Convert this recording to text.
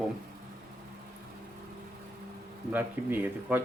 ผม สำหรับคลิปนี้ก็สิขอ